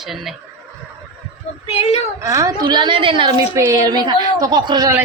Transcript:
नाही. हा, तुला नाही देणार मी पेर. मी तो कॉक्रोच आलाय.